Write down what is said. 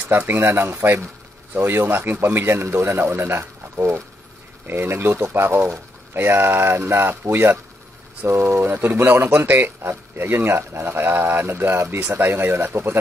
Starting na ng 5. So yung aking pamilya nandoon na, nauna na. Ako, eh, nagluto pa ako. Kaya napuyat. So natulog muna ako ng konti at yun nga, nag-bihis na tayo ngayon at pupunta.